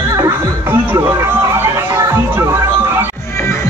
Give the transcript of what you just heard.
DJ. DJ.